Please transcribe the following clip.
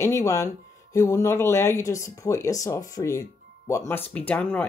Anyone who will not allow you to support yourself through what must be done right.